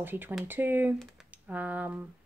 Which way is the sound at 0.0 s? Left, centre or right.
Right.